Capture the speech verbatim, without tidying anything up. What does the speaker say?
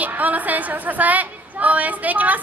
大野選手を支え応援していきます。